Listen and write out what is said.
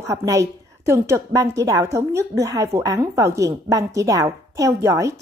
Họp này, Thường trực Ban Chỉ đạo thống nhất đưa hai vụ án vào diện Ban Chỉ đạo theo dõi.